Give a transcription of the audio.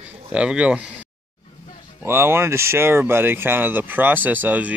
Have a good one. Well, I wanted to show everybody kind of the process I was